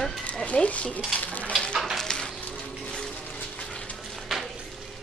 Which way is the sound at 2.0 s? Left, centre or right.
Centre.